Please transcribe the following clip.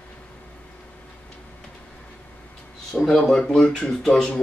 Somehow my Bluetooth doesn't